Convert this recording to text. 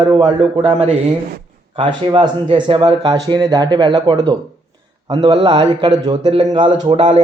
వాళ్ళు కూడా మరి కాశీవాసం చేసేవారు కాశీని దాటి వెళ్ళకూడదు. అందువల్ల ఇక్కడ జ్యోతిర్లింగాలు చూడాలి.